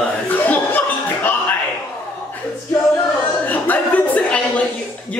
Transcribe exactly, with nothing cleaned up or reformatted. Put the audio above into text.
Oh my god! Let's go! I've been saying I let you. You